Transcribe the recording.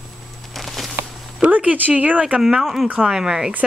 Look at you, you're like a mountain climber, except